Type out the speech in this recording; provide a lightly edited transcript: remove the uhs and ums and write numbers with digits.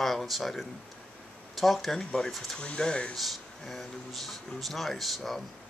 Silence. I didn't talk to anybody for 3 days, and it was nice.